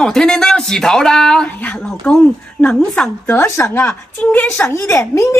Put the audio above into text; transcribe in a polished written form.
我天天都要洗头啦。哎呀，老公，能省则省啊，今天省一点，明天。